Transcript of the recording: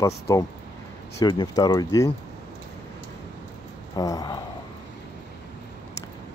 Постом. Сегодня второй день.